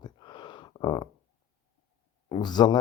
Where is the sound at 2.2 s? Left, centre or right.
Centre.